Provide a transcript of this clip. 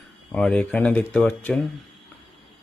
আর এখানে দেখতে পাচ্ছেন।